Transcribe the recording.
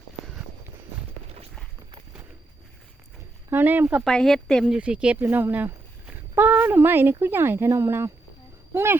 เฮาแนมเข้าไปเห็ดเต็มอยู่ สิเก็บอยู่น้องมะนาว ป้า หน่อไม้นี่คือใหญ่แท้น้องมะนาว มึงแน่